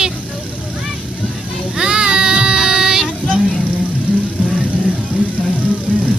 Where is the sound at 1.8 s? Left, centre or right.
Right.